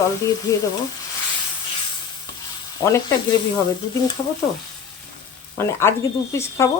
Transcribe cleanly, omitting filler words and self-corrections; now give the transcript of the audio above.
জল দিয়ে ধুয়ে দেবো। অনেকটা গ্রেভি হবে, দুদিন খাবো তো, মানে আজকে 2 পিস খাবো।